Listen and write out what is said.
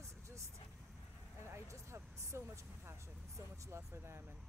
And I just have so much compassion, so much love for them. And